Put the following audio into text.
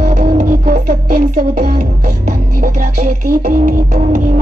కాదు నీకు సత్యం చెబుతాను, అందిన ద్రాక్ష తీపి నీకు.